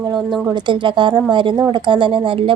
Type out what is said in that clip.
ഒന്നും കൊടുത്തിട്ടില്ല. കാരണം മരുന്ന് കൊടുക്കാൻ തന്നെ നല്ല.